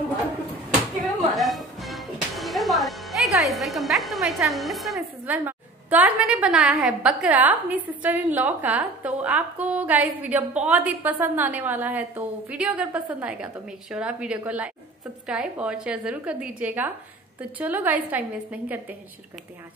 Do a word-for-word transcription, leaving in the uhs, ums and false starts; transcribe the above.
Hey guys, welcome back to my channel Mister Missus Verma. तो आज मैंने बनाया है बकरा अपनी sister in law का। तो आपको गाइस वीडियो बहुत ही पसंद आने वाला है, तो वीडियो अगर पसंद आएगा तो मेक श्योर आप वीडियो को लाइक, सब्सक्राइब और शेयर जरूर कर दीजिएगा। तो चलो guys, time waste नहीं करते हैं, शुरू करते हैं आज।